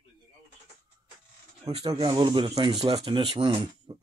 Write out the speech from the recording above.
We still got a little bit of things left in this room.